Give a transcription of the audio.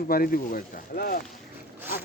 বাড়ি দিব কয়েকটা।